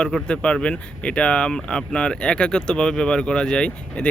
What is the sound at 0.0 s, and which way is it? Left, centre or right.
Speech, centre.